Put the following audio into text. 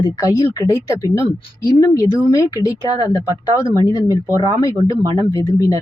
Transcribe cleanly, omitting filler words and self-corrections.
கையில் கிடைத்த பின்னும் இன்னும் எதுவுமே கிடைக்காத அந்த 10வது மனிதன் மேல் பொறாமை கொண்டு மனம் வெதும்பினர்.